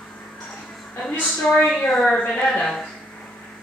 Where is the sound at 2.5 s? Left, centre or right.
Centre.